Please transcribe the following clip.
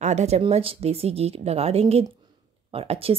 आधा चम्मच देसी घी लगा देंगे और अच्छे।